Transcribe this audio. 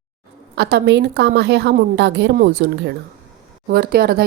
आता मेन काम आहे हा मुंडा घेर मोजून घेणं. वरती अर्धा.